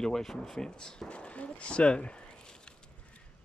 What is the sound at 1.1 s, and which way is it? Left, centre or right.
Speech, left.